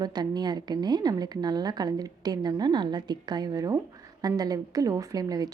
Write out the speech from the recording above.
தண்ணியாக இருக்குன்னு. நம்மளுக்கு நல்லா கலந்து விட்டுட்டே இருந்தோம்னா நல்லா திக்காகி வரும். அந்தளவுக்கு லோ ஃப்ளேமில் வச்சு.